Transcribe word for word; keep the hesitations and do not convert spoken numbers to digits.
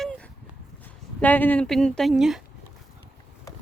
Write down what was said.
Layo na ng pinunta niya.